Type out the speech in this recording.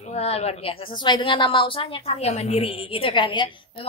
Wah, luar biasa. Sesuai dengan nama usahanya Karya Mandiri gitu kan ya. Memang.